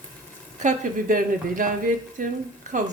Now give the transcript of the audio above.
Kapya biberini de ilave ettim.